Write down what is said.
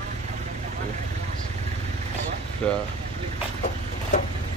Zebra.